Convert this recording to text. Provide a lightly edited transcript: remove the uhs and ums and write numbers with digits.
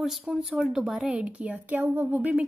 4 spoon salt दोबारा add किया, क्या हुआ, वो भी।